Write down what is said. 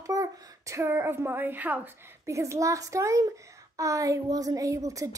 Proper tour of my house because last time I wasn't able to.